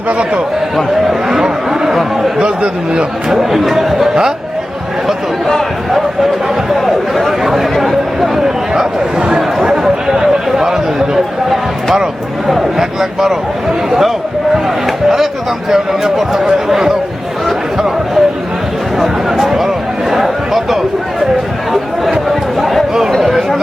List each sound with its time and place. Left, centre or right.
1.3 s speech: centre
2.4 s a man's voice: right
3.2 s speech: centre
6.7 s chatter: centre
10.2 s a sound: centre
12.5 s speech: centre
15.7 s speech: centre
17.7 s a sound: centre